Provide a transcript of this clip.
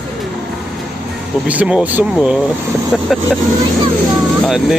Bu bizim olsun mu? Anne.